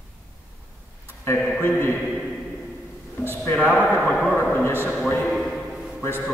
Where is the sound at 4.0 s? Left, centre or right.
Centre.